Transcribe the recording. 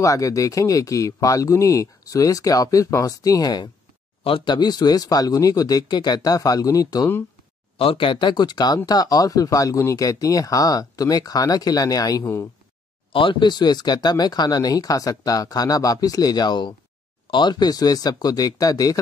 आगे देखेंगे कि फाल्गुनी सुरेश के ऑफिस पहुंचती हैं और तभी सुरेश फाल्गुनी को देख के कहता है, फाल्गुनी तुम? और कहता है कुछ काम था। और फिर फाल्गुनी कहती है, हाँ तुम्हें खाना खिलाने आई हूँ। और फिर सुरेश कहता है, मैं खाना नहीं खा सकता, खाना वापस ले जाओ। और फिर सुरेश सबको देखता है, देख।